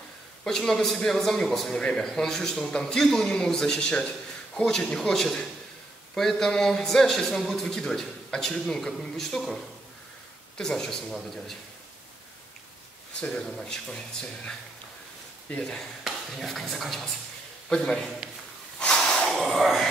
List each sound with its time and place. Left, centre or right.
0.4 s a man's voice: centre
10.6 s a man's voice: centre
13.2 s a man's voice: centre
16.0 s speech: centre
17.6 s a man's voice: centre
18.8 s snort: centre
19.3 s a sound: centre